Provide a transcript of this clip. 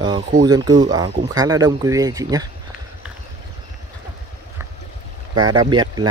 Khu dân cư ở cũng khá là đông quý vị anh chị nhé. Và đặc biệt là.